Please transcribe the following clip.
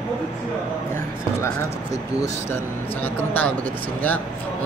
Ya, olahan seperti jus dan sangat kental begitu, sehingga.